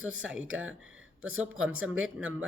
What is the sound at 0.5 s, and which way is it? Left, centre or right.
Speech, right.